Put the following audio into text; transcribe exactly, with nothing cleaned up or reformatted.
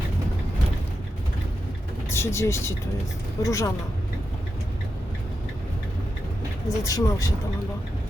trzydzieści tu jest. Różana. Zatrzymał się tam chyba.